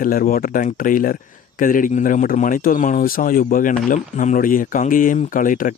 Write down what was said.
Water tank, trailer, கதிரடி மிந்திரம் மற்றும் அனைத்து விதமான விவசாய உபகரணங்களும் நம்மளுடைய காங்கேயம் காலை டிராக்டர்.